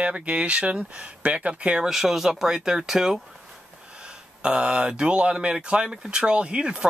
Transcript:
Navigation, backup camera shows up right there too. Dual automatic climate control, heated front.